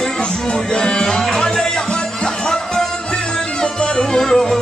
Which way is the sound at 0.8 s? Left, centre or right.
Left.